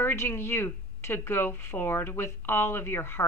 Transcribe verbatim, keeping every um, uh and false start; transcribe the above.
Urging you to go forward with all of your heart.